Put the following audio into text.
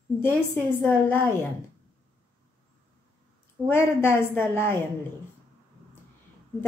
This is a lion. Where does the lion live?